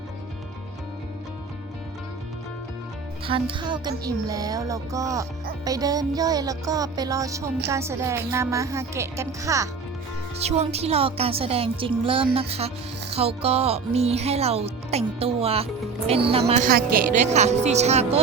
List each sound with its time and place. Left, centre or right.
3.2 s music: centre
10.3 s speech: right